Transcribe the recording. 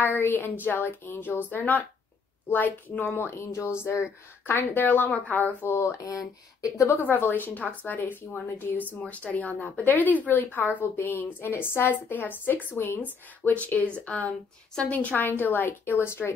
Fiery angelic angels. They're not like normal angels. They're a lot more powerful, and the book of Revelation talks about it if you want to do some more study on that. But they're these really powerful beings, and it says that they have 6 wings, which is something trying to like illustrate.